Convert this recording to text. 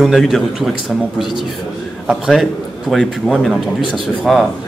On a eu des retours extrêmement positifs. Après, pour aller plus loin, bien entendu, ça se fera.